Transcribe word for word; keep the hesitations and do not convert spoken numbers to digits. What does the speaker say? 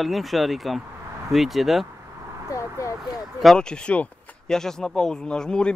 Стальным шариком. Видите, да? Да, да, да, да. Короче, все. Я сейчас на паузу нажму, ребят.